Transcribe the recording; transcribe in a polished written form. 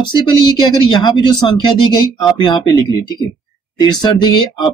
सबसे पहले ये क्या करें, यहाँ पे जो संख्या दी गई आप यहाँ पे लिख लीजिए, ठीक है, 63 दी गई आप।